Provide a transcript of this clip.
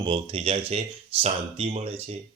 થઈ જાય છે, શાંતિ મળે છે.